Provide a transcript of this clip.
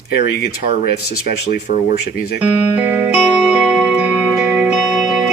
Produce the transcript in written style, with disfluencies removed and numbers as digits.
airy guitar riffs, especially for worship music.